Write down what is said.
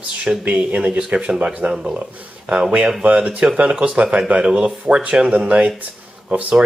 Should be in the description box down below. We have the Two of Pentacles clarified by the Wheel of Fortune, the Knight of Swords.